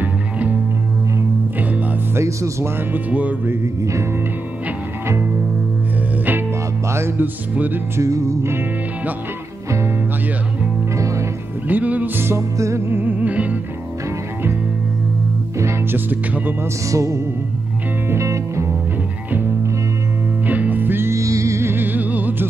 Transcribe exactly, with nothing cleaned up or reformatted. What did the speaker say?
Uh, my face is lined with worry, and my mind is split in two. No, not yet. I need a little something just to cover my soul. I feel just